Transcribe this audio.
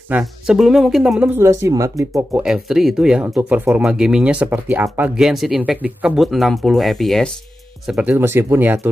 Nah, sebelumnya mungkin teman-teman sudah simak di Poco F3 itu ya, untuk performa gamingnya seperti apa. Genshin Impact dikebut 60 fps seperti itu, meskipun ya.